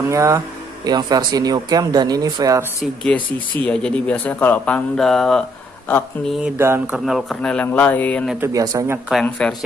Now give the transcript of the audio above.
Yang versi Newcam dan ini versi GCC ya. Jadi biasanya kalau Panda, Agni dan kernel-kernel yang lain itu biasanya Clang version.